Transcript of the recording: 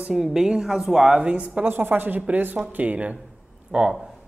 Assim, bem razoáveis pela sua faixa de preço, ok, né? Ó,